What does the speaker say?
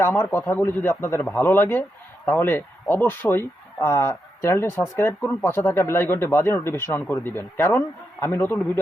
আমার কথাগুলি যদি আপনাদের ভালো লাগে তাহলে অবশ্যই চ্যানেলটি সাবস্ক্রাইব করুন, পাশে থাকা বেল আইকনটি বাজিয়ে নোটিফিকেশন অন করে দিবেন, কারণ আমি নতুন ভিডিও।